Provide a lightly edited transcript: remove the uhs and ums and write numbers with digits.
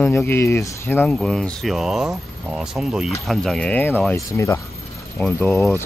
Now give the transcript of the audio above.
여기 신안군 수협 송도 2판장에 나와 있습니다. 오늘도.